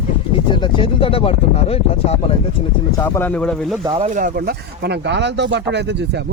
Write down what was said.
ఇట్లా చేతులతోటే పడుతున్నారు. ఇట్లా చేపలు అయితే చిన్న చిన్న చేపలన్నీ కూడా వీళ్ళు గాలాలు కాకుండా మనం గాలాలతో పట్టుడు అయితే చూసాము.